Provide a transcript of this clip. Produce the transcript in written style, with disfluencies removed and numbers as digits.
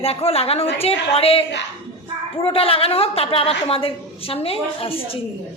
দেখো লাগানো হচ্ছে, পরে পুরোটা লাগানো হোক, তারপরে আবার তোমাদের সামনে আসছি।